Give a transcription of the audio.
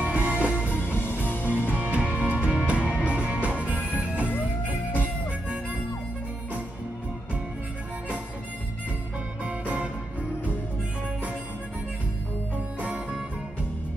(no speech)